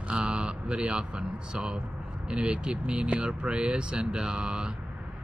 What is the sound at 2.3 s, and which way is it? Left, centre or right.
Speech, right.